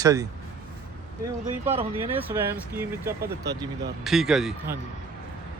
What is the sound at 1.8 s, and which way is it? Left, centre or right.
Speech, centre.